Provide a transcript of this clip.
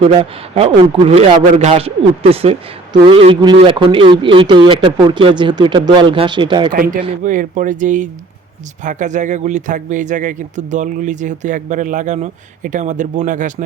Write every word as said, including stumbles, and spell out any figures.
করে অঙ্কুর হয়ে আবার ঘাস উঠতেছে। তো এইগুলি এখন এই এইটাই একটা প্রক্রিয়া, যেহেতু এটা দল ঘাস, এটা এখন কাইটা নেব। এরপরে যেই ফাঁকা জায়গাগুলি থাকবে এই জায়গায় কিন্তু দলগুলি যেহেতু একবারে লাগানো, এটা আমাদের বোনা ঘাস না।